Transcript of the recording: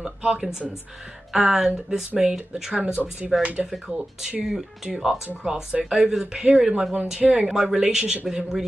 Parkinson's, and this made the tremors obviously very difficult to do arts and crafts. So over the period of my volunteering, my relationship with him really